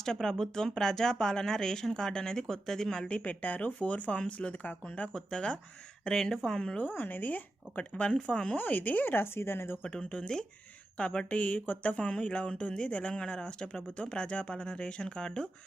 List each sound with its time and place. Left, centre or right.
0.0 s speech: centre
3.1 s speech: left
5.1 s speech: centre
6.9 s speech: left
8.0 s speech: left
8.5 s speech: left
9.1 s a woman's voice: left
9.8 s speech: centre
11.3 s speech: left
11.9 s speech: left